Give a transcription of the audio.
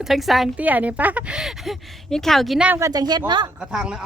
ทั้งสร้างเตี้ยนี่ป้า กินข้าวกินน้ำก็จังเฮ็ดเนาะ กระทั่งนะ.